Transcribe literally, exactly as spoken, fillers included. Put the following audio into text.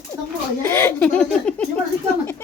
Takbo, ayan. Talaga. Yung sit down.